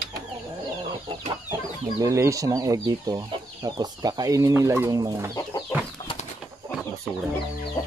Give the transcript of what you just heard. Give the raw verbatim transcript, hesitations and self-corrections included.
Nagle-lay siya ng egg dito. Tapos kakainin nila yung mga basura.